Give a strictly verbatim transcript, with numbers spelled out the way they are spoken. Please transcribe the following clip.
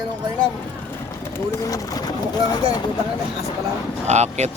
Kanina, huli yung kumukha ka dyan, puta ka na, may aso pala. Akit.